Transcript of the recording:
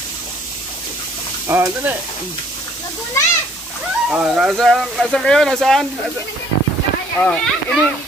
Ah, dali. Laguna! Ah, nasaan kayo? Nasaan? Ini.